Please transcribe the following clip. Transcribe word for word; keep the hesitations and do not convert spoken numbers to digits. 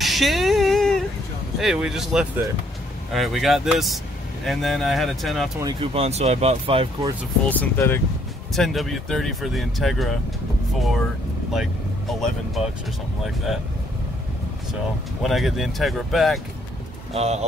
Shit! Hey, we just left there. All right, we got this, and then I had a ten off twenty coupon, so I bought five quarts of full synthetic ten W thirty for the Integra for like eleven bucks or something like that. So when I get the Integra back, uh, I'll